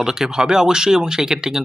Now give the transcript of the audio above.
পদক্ষেপ হবে অবশ্যই, এবং সেই ক্ষেত্রে কিন্তু।